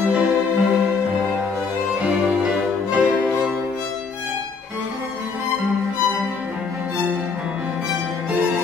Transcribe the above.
(no speech)